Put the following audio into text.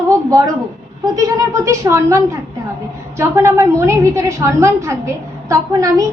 হোক বড় হোক, প্রতিজনের প্রতি সম্মান থাকতে হবে। যখন আমার মনের ভিতরে সম্মান থাকবে তখন আমি।